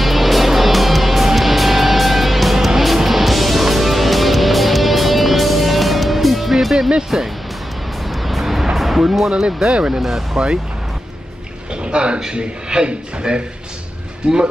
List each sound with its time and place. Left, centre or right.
0.0 s music: centre
7.1 s speech: centre
8.1 s vehicle: centre
8.7 s music: centre
9.7 s a man's voice: right
10.0 s speech: centre
11.7 s a sound: right
12.2 s a man's voice: centre